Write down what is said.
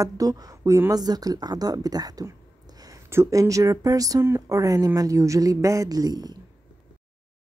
عضه ويمزق الأعضاء بتاعته. To injure a person or animal, usually badly.